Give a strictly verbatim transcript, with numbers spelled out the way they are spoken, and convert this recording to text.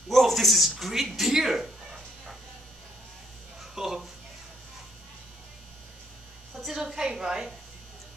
Whoa, this is great beer! Oh. I did okay, right?